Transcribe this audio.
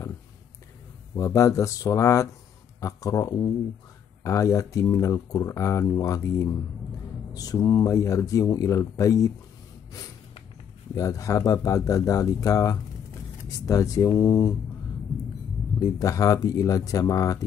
Wa ba'da shalat aqra'u ayati minal Qur'anil azim summa yarji'u ilal bait yadhhaba ba'da dzalika istaji'u lidhahabi ila jama'ati.